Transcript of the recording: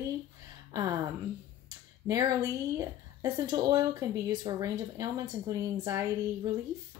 Neroli essential oil can be used for a range of ailments, including anxiety relief.